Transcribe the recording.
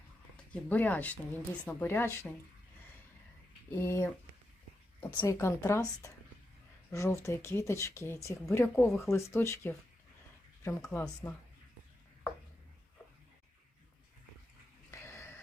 Такий бурячний, він дійсно бурячний. І оцей контраст жовтої квіточки і цих бурякових листочків прям класно.